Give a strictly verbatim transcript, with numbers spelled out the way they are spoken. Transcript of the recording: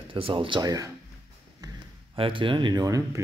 Zal jayı. Həyət yenə linoleum.